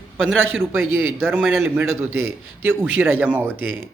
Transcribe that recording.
1500 रुपये जे दर महिन्याला मिळत होते ते उशिरा जमा होते.